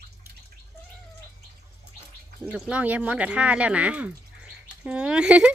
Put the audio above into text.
ลูกน้องยายมอนกับท่าแล้วนะ